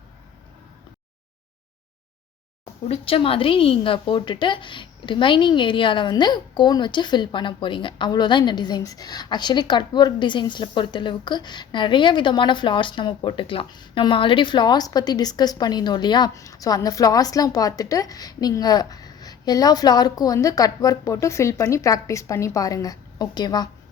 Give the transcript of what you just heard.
பிடிச்ச மாதிரி நீங்கள் போட்டுட்டு ரிமைனிங் ஏரியாவில் வந்து கோன் வச்சு ஃபில் பண்ண போகிறீங்க. அவ்வளோதான் இந்த designs. Actually cut work டிசைன்ஸில் பொறுத்தளவுக்கு நிறைய விதமான ஃப்ளார்ஸ் நம்ம போட்டுக்கலாம். நம்ம ஆல்ரெடி ஃப்ளார்ஸ் பற்றி டிஸ்கஸ் பண்ணியிருந்தோம் இல்லையா? ஸோ அந்த ஃப்ளார்ஸ்லாம் பார்த்துட்டு நீங்கள் எல்லா ஃப்ளாருக்கும் வந்து கட் ஒர்க் போட்டு ஃபில் பண்ணி ப்ராக்டிஸ் பண்ணி பாருங்கள். ஓகேவா?